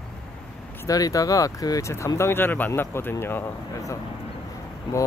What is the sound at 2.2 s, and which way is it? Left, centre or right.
Speech, left.